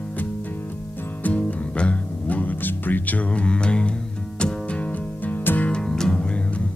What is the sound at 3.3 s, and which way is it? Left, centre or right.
Mantra, left.